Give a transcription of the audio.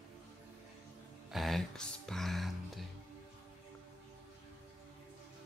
expanding.